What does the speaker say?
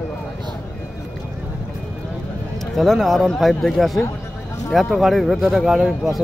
চলেন R15 দেখে আসি। এত গাড়ির ভেতরে গাড়ির।